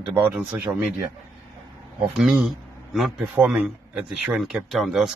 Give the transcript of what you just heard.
About on social media of me not performing at the show in Cape Town. That was